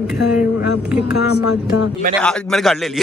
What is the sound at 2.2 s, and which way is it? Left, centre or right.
Speech, centre.